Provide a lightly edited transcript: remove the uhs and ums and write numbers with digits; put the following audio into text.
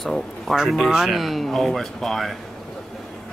So Armani. Tradition, always buy.